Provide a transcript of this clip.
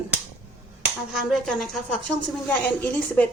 มาทานด้วยกันนะคะ ฝากช่องสมิญญาแอนอิลิซาเบธ